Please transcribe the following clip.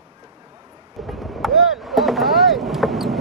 เลื่อนซ้าย